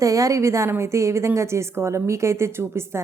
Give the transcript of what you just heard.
తయారీ విధానం అయితే ఏ విధంగా చేసుకోవాలో మీకైతే చూపిస్తాను.